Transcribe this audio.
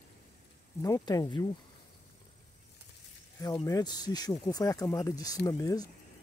Não tem, viu? Realmente, se chocou foi a camada de cima mesmo.